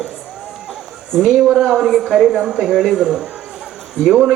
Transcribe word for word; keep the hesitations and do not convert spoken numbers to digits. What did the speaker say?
ನೀವರ ಅವನಿಗೆ ಕರೀರಿ ಅಂತ ಹೇಳಿದರು. ಇವನು.